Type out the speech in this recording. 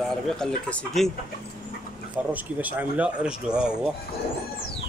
العربي قال لك اسيدي الفروج كيفاش عامله رجلو، ها هو.